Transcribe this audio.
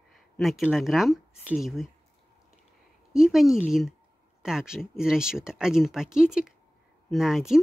на килограмм сливы. И ванилин также из расчета 1 пакетик на 1